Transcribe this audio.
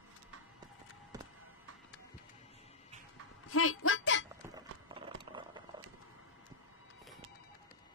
Hey, what the?